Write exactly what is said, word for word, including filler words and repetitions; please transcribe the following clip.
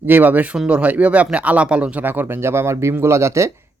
যেভাবে সুন্দর হয়, এভাবে আপনি আলাপ আলোচনা করবেন যে আমার বিমগুলো যাতে।